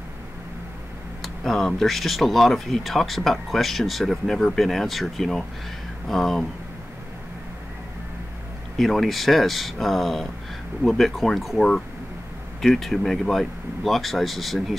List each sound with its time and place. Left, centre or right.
1.2 s speech: centre
8.7 s speech: centre
12.6 s speech: centre